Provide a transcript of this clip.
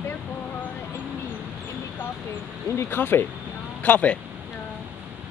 For Indie coffee. Indie cafe. Yeah. カフェ。 Yeah.